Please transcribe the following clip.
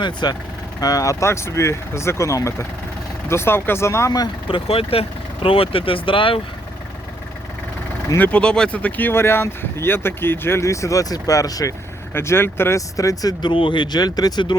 А так собі зекономите. Доставка за нами, приходьте, проводьте тест-драйв. Не подобається такий варіант, є такий GL 221, GL 332, GL 32.